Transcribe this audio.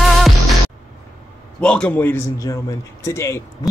Welcome, ladies and gentlemen. Today, we